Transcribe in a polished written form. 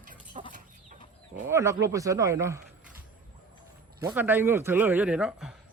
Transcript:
โอ้นักรบไปเสียหน่อยเนาะ หัวกันไดเงือกเถอะเลยอยู่นี่เนาะ